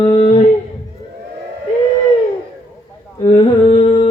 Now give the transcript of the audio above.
ย